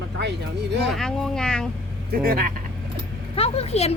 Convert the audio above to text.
มาใกล้แถวนี้เด้อ งออางองาง เขาคือเขียน